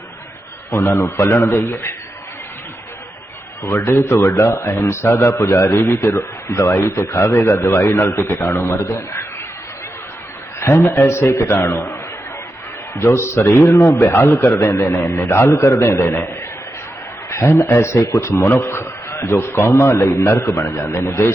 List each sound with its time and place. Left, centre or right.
0.7 s a man's voice: left
3.6 s a man's voice: left
10.6 s a man's voice: left
13.0 s a man's voice: left
17.2 s a man's voice: left
18.0 s a man's voice: left